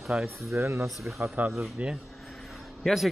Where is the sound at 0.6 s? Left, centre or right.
Right.